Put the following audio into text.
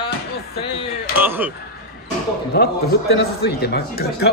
バット振ってなさすぎて真っ赤っか。